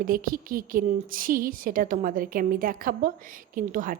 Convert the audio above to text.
দেখি কি কিনছি সেটা তোমাদেরকে আমি দেখাবো, কিন্তু হাট।